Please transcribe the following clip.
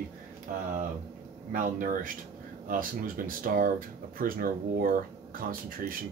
Malnourished, someone who's been starved, a prisoner of war, concentration.